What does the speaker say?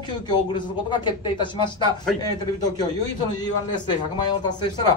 急遽お送りすることが決定いたしました。はい。テレビ東京唯一の G1 レースで100万円を達成したら、